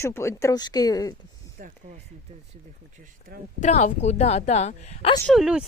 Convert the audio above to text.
Щоб трошки Так, класно, ти сюди хочеш травку. Травку, да. А що, Люсь?